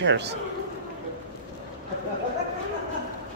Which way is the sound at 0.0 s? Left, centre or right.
Right.